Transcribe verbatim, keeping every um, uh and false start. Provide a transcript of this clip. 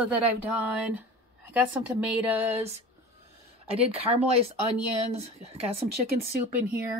That I've done. I got some tomatoes. I did caramelized onions. Got some chicken soup in here.